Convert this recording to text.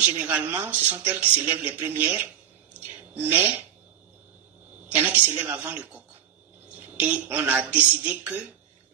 Généralement, ce sont elles qui se lèvent les premières, mais il y en a qui se lèvent avant le coq. Et on a décidé que